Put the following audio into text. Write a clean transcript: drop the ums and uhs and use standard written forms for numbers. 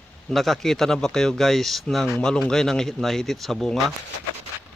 Nakakita na ba kayo guys ng malunggay na nahitit sa bunga?